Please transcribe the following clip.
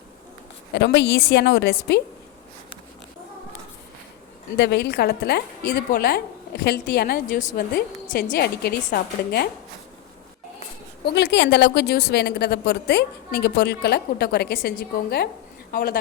ரொம்ப ஈஸியான ஒரு ரெசிபி. இந்த வெயில் காலத்தில் இது போல் ஹெல்த்தியான ஜூஸ் வந்து செஞ்சு அடிக்கடி சாப்பிடுங்க. உங்களுக்கு எந்த அளவுக்கு ஜூஸ் வேணுங்கிறத பொறுத்து நீங்கள் பொருட்களை கூட்ட குறைக்க செஞ்சுக்கோங்க. அவ்வளோதான்.